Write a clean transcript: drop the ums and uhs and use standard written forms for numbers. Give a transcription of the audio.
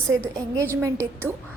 ಸೊಸೆದು engagement ಇತ್ತು.